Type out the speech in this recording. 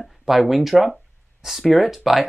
by Wingtra, Spirit by